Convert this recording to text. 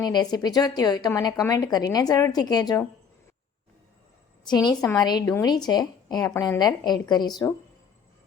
Recipe જોતી હોય તો મને કમેન્ટ કરીને જરૂરથી કહેજો. ઝીણી સમારેલી ડુંગળી છે એ આપણે અંદર એડ કરીશું.